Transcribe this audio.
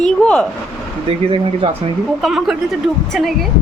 কি গো? দেখি দেখেন কিছু আছে নাকি? পোকামাকড় কিছু ঢুকছে নাকি?